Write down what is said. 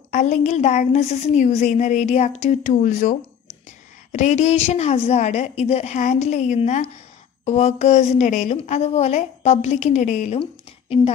അല്ലെങ്കിൽ ഡയഗ്നോസിസിന് യൂസ് ചെയ്യുന്ന radio active ടൂൾസോ radiation Hazard ഇത് ഹാൻഡിൽ ചെയ്യുന്ന വർക്കേഴ്സിന്റെ ഇടയിലും അതുപോലെ പബ്ലിക്കിന്റെ ഇടയിലും.